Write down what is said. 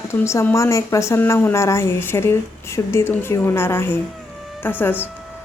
तुमचं मन एक प्रसन्न होणार आहे, शरीर शुद्धी तुमची होणार आहे. तसंच.